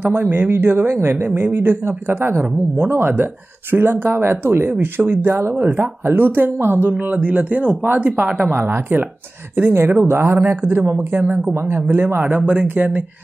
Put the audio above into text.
තමයි මේ වීඩියෝ එක වෙන් වෙන්නේ. මේ වීඩියෝ එකෙන් අපි කතා කරමු මොනවද ශ්‍රී ලංකාව ඇතුලේ විශ්වවිද්‍යාලවලට අලුතෙන්ම හඳුන්වලා දීලා තියෙන උපාධි පාඨමාලා කියලා. ඉතින් ඒකට උදාහරණයක් විදිහට මම කියන්නම්කෝ, මං හැම වෙලේම ආඩම්බරෙන් කියන්නේ.